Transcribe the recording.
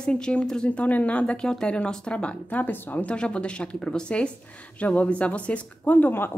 Centímetros, então não é nada que altere o nosso trabalho, tá, pessoal? Então, já vou deixar aqui pra vocês, já vou avisar vocês que quando o